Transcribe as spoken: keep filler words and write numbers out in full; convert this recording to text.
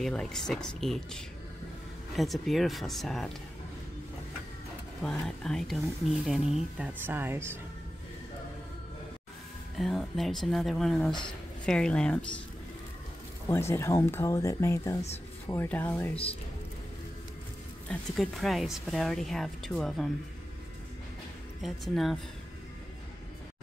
Like six each. It's a beautiful set, but I don't need any that size. Well, there's another one of those fairy lamps. Was it Homeco that made those? Four dollars. That's a good price, but I already have two of them. That's enough.